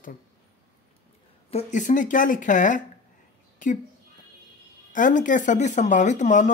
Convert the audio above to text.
तो इसने क्या लिखा है कि n के सभी संभावित मानों।